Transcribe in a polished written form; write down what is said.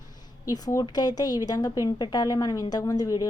ఈ ఫుడ్కి అయితే ఈ విధంగా పిన్ పెట్టాలి. మనం ఇంతకుముందు వీడియో.